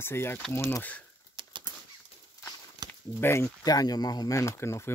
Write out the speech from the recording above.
Hace ya como unos 20 años más o menos que no fuimos.